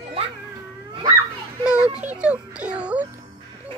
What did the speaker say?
Look, she's so cute.